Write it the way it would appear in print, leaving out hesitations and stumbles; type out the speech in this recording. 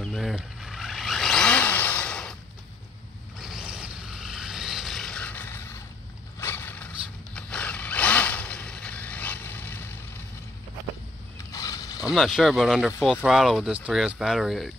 In there. I'm not sure, but under full throttle with this 3S battery, it